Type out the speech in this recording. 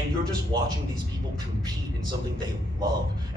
And you're just watching these people compete in something they love.